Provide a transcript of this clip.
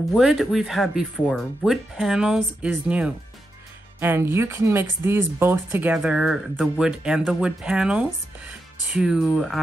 Wood we've had before. Wood panels is new. And you can mix these both together, the wood and the wood panels, to